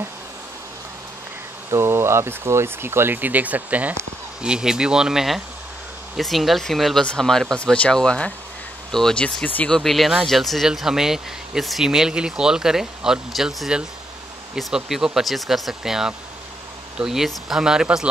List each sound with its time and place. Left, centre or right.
1.7 s speech: right; by 9.7 s centre
9.7 s speech: centre